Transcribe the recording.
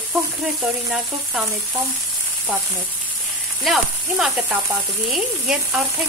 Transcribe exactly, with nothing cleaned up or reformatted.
Կոնկրետ օրինակով, քան այդքան պատմել։ Լավ, հիմա կտապակվի, երբ արդեն